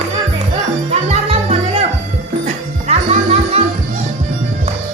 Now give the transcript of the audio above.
งามเด็กเออลำลำลำก่อนเร็วๆลำลำลำลำ